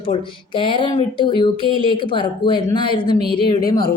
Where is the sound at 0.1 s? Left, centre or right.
Left.